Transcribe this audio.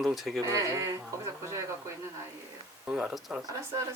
재개발. 예, 예. 거기서 거주해 갖고 있는 아이예요. 알았어, 알았어. 알았어, 알았어.